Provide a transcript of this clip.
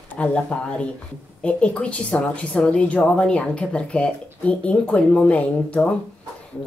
Alla pari. E qui ci sono dei giovani anche perché in quel momento.